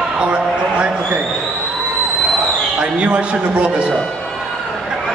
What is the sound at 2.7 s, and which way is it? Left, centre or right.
Speech, right.